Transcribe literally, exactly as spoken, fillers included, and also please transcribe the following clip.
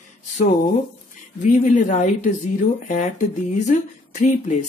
So we will write zero at these three places.